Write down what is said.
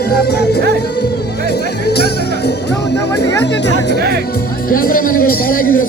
ಕ್ಯಾಮ್ರಾಮನ್ಗಳು ಬಹಳ ಆಗಿದ್ರೆ.